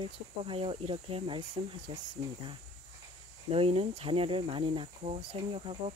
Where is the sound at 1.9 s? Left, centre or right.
Right.